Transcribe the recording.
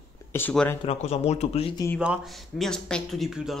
È sicuramente una cosa molto positiva. Mi aspetto di più dalla